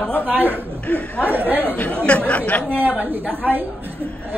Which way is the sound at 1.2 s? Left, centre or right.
Right.